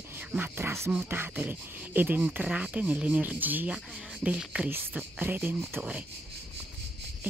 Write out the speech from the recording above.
Ma trasmutatele ed entrate nell'energia del Cristo Redentore. E